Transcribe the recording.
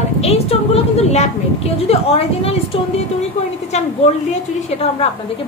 এই স্টোনগুলো কিন্তু lab made. কেউ যদি অরিজিনাল স্টোন দিয়ে তৈরি করে নিতে চান গোল্ড দিয়ে চুড়ি, সেটাও আমরা আপনাদেরকে।